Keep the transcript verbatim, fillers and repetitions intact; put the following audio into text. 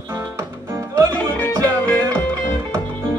Know you will be jamming.